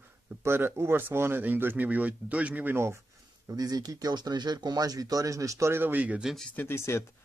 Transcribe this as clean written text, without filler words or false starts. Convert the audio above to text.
para o Barcelona em 2008-2009. Ele diz aqui que é o estrangeiro com mais vitórias na história da Liga, 277.